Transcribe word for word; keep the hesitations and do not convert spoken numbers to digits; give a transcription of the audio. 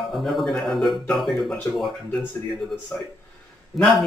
I'm never going to end up dumping a bunch of electron density into this site. And that